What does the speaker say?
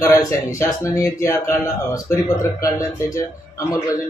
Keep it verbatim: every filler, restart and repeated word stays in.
करायला सांगितले. शासनाने एक जी आर काढला, परिपत्रक काढलं आणि त्याच्या अंमलबजावणी.